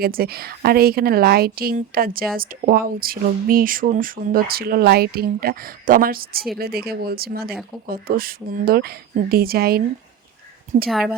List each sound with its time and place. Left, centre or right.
0.0 s a woman's voice: right
10.8 s a woman's voice: centre